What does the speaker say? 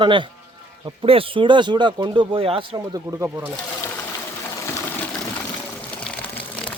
அப்படியே சுட சுட கொண்டு போய் ஆசிரமத்துக்கு கொடுக்க போகிறோண்ணே.